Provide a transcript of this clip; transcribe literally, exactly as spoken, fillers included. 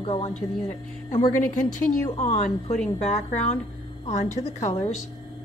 Go onto the unit. And we're gonna continue on putting background onto the colors.